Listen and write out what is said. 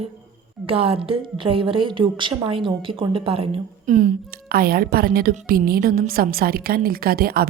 Guard ഡ്രൈവറെ രൂക്ഷമായി നോക്കിക്കൊണ്ട് പറഞ്ഞു. അയാൾ പറഞ്ഞതും പിന്നീടൊന്നും സംസാരിക്കാൻ നിൽക്കാതെ.